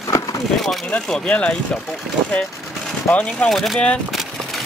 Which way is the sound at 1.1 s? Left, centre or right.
Centre.